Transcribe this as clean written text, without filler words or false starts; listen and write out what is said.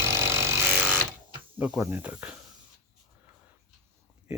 Dokładnie tak.